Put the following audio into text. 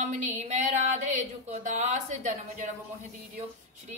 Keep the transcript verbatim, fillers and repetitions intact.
मैं राधे जु को दास, जन्म जन्म मोहि दीजियो। श्री।